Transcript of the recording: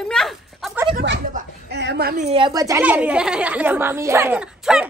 अब कथि करबै? ए मामी बचा लिया ये मामी। छोड़।